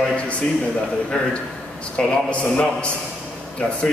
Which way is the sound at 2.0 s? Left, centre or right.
Centre.